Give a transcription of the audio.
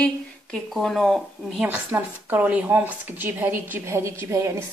كيكونوا مهم، خصنا نفكروا ليهم، خصك تجيب هذه تجيب هذه تجيب هذه، يعني.